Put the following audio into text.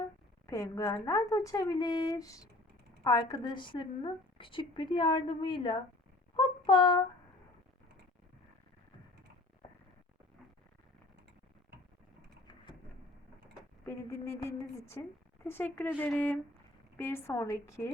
Penguenler de uçabilir. Arkadaşlarının küçük bir yardımıyla. Hoppa! Beni dinlediğiniz için teşekkür ederim. Bir sonraki